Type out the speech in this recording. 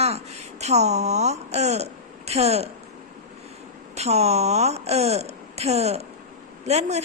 ถอ เออเถอะ ถอ เออเถอะ เลื่อนมือ